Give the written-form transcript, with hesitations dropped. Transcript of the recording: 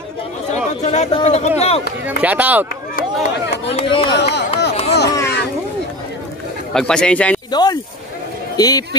Shout out. Pagpasensya Idol. EP.